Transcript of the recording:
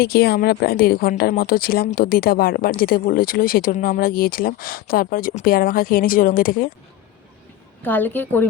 গিয়ে আমরা প্রায় 1.5 ঘন্টার মতো ছিলাম। তো দিদা বারবার যেতে বলেছিলো, সেজন্য আমরা গিয়েছিলাম। তারপর পেয়ারা মাখা খেয়ে নিয়েছি জলঙ্গি থেকে। কালকে।